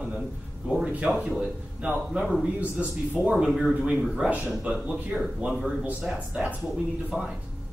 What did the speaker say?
And then go over to calculate. Now, remember, we used this before when we were doing regression, but look here, one variable stats. That's what we need to find.